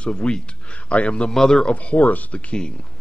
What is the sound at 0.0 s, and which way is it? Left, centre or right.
A man's voice, left.